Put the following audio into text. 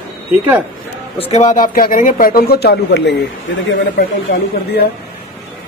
ठीक है। उसके बाद आप क्या करेंगे, पेट्रोल को चालू कर लेंगे। ये देखिए मैंने पेट्रोल चालू कर दिया है।